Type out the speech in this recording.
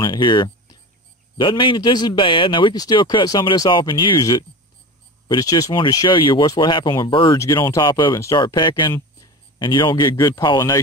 It here. Doesn't mean that this is bad. Now we can still cut some of this off and use it, but it's just wanted to show you what happened when birds get on top of it and start pecking, and you don't get good pollination.